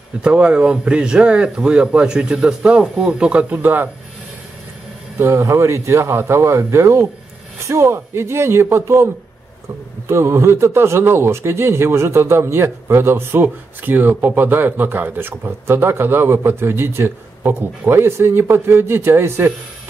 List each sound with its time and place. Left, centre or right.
0.2 s speech: centre
5.2 s speech: right